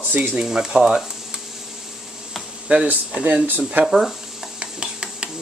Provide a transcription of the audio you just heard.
Seasoning my pot. That is, and then some pepper. Just